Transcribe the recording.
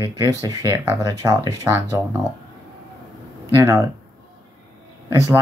Gives a shit whether the child is trans or not. You know, it's like.